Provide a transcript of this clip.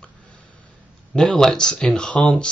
Now let's enhance